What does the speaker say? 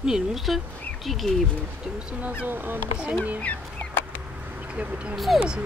Nee, du musst die geben. Die musst du mal so ein bisschen die. Ich glaube, die haben ein bisschen.